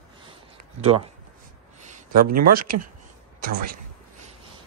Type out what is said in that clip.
Да. Ты обнимашки? Давай.